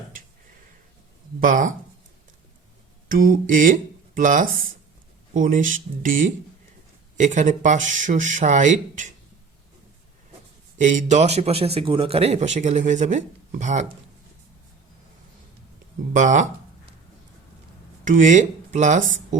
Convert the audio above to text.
বা 2a plus 19d, এখানে 560, এই 10 এ পাশে আছে গুণ আকারে, এ পাশে গেলে হয়ে যাবে ভাগ, বা 2a plus.